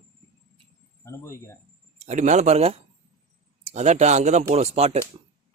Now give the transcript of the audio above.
அனுபவிக்கிறேன். அப்படி மேலே பாருங்க. அதான் அங்கே தான் போகணும் ஸ்பாட்டு.